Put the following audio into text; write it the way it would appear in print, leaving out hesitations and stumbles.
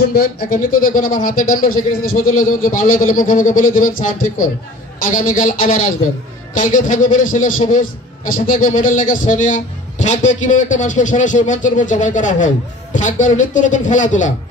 শুনবেন, একটা নৃত্য দেখবেন। আমার হাতে ডান পাশে গেছে শৌচালয় যেমন যে ভালো তাহলে মুখে মুখে বলে দিবেন সাউন্ড ঠিক কর। আগামীকাল আবার আসবেন। কালকে থাকবে বরিশালের সবুজ, আর সাথে থাকবে মডেল লেখা সোনিয়া, থাকবে কিভাবে একটা মানুষকে সরাসরি মঞ্চের উপর জবাই করা হয়, থাকবে আরো নিত্য নতুন খেলাধুলা।